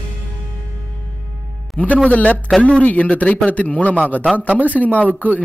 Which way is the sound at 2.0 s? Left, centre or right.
Left.